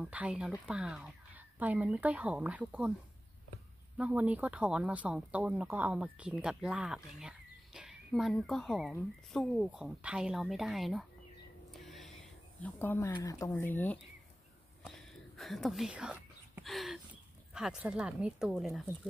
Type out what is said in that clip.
ไทยเราหรือเปล่าใบมันไม่ค่อยหอมนะทุกคน เนาะวันนี้ก็ถอนมา2ต้นแล้วก็เอามากินกับลาบอย่างเงี้ย มันก็หอมสู้ของไทยเราไม่ได้เนาะ แล้วก็มาตรงนี้ ตรงนี้ก็ ผักสลัดไม่ตูเลยนะเพื่